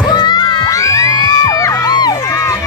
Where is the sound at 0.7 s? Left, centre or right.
Left.